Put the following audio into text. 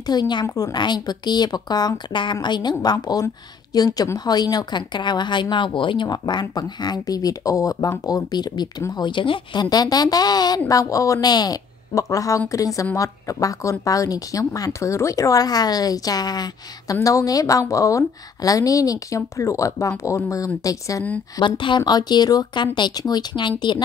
ធ្វើញ៉ាំខ្លួនឯង ពគាបកងក្តាមអីហ្នឹងបងប្អូន យើងចំហុយនៅខាងក្រៅឲ្យហើយមក ព្រោះខ្ញុំអត់បានបង្ហាញពីវីដេអូឲ្យបងប្អូនពីរបៀបចំហុយអញ្ចឹងណា។ តែនតែនតែនតែនបងប្អូនណែ បុកល្ហុងគ្រឿងសមុទ្ររបស់កូនប៉ៅនាងខ្ញុំបានធ្វើរួចរាល់ហើយចា តំណងឯងបងប្អូន។ ឥឡូវនេះនាងខ្ញុំភ្លក់ឲ្យបងប្អូនមើលបន្តិចសិន បន្ថែមឲ្យជារសកាន់តែឈ្ងុយឆ្ងាញ់ទៀត។